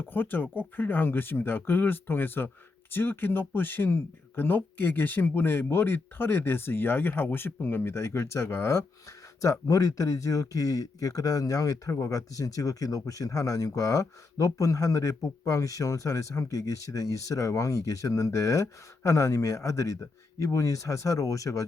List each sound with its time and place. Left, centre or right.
0.0 s speech: left